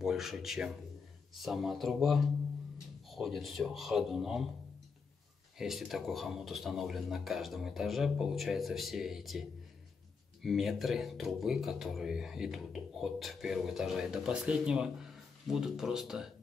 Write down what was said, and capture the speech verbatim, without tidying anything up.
Больше, чем сама труба. Ходит все ходуном. Если такой хомут установлен на каждом этаже, получается, все эти метры трубы, которые идут от первого этажа и до последнего, будут просто.